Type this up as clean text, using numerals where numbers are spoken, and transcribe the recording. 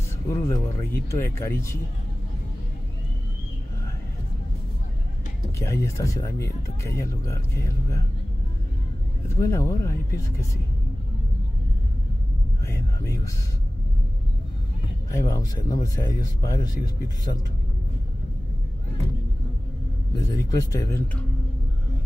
Uru de Borreguito de Carichi. Ay, que haya estacionamiento, que haya lugar, que haya lugar. Es buena hora, yo pienso que sí. Bueno, amigos, ahí vamos, en nombre sea de Dios Padre, Hijo y Espíritu Santo. Les dedico este evento.